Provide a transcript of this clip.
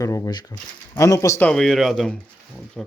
Коробочка. А ну постав її рядом. Отак.